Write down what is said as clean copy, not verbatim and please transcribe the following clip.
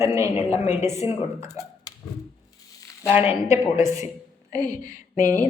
തന്നെ അതിനുള്ള മെഡിസിൻ കൊടുക്കുക. അതാണ് എന്റെ പോളിസി. നീ.